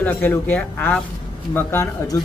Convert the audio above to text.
લખેલું કે આ મકાન હજુ.